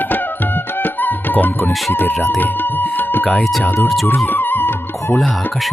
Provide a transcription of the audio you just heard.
কনকনে শীতের রাতে গায়ে চাদর জড়িয়ে খোলা আকাশে।